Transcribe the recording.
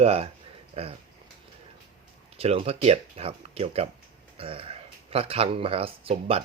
อ เฉลิมพระเกียรตินะครับเกี่ยวกับ พระคลังมหาสมบัติ